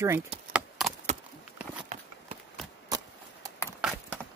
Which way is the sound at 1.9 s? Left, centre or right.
Right.